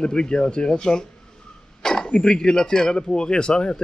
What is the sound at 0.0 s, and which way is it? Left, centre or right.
Speech, left.